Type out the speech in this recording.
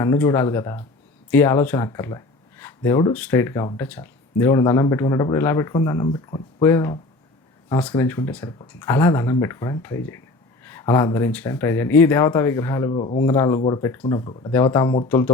నన్ను చూడాలి కదా, ఈ ఆలోచన అక్కర్లే. దేవుడు స్ట్రైట్గా ఉంటే చాలు. దేవుడు దండం పెట్టుకునేటప్పుడు ఇలా పెట్టుకుని దండం పెట్టుకోండి, పోయేదా నమస్కరించుకుంటే సరిపోతుంది. అలా దండం పెట్టుకోవడానికి ట్రై చేయండి, అలా ధరించడానికి ట్రై చేయండి. ఈ దేవతా విగ్రహాలు ఉంగరాలు కూడా పెట్టుకున్నప్పుడు కూడా దేవతామూర్తులతో.